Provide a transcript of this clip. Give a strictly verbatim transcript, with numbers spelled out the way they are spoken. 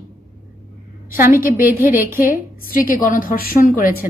স্বামীকে বেঁধে রেখে স্ত্রীকে গণধর্ষণ করেছেন।